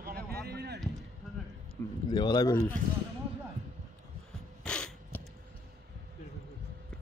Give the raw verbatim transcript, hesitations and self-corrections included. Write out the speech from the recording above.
دیوالا.